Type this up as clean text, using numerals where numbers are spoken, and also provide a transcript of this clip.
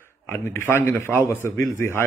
eine gefangene Frau, was er will, sie.